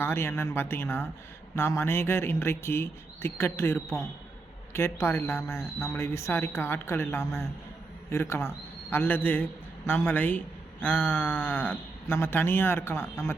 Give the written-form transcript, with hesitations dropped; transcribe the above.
காரியம் என்னன்னு பார்த்தீங்கன்னா, நாம் அநேகர் இன்றைக்கு திக்கற்று இருப்போம். கேட்பார் இல்லாமல், நம்மளை விசாரிக்க ஆட்கள் இல்லாமல் இருக்கலாம். அல்லது நம்ம தனியாக இருக்கலாம். நம்ம.